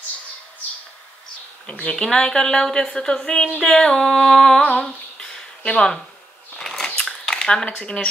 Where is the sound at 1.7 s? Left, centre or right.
Centre.